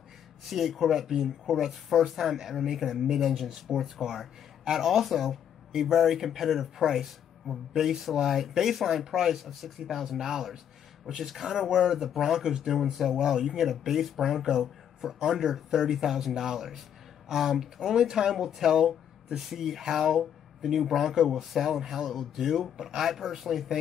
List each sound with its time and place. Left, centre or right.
0.5 s speech: centre
2.8 s speech: centre
3.2 s speech: centre